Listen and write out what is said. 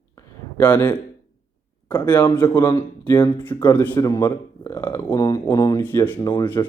Yani kar yağmayacak olan diyen küçük kardeşlerim var. 10-12 yaşında, 13 yaşında.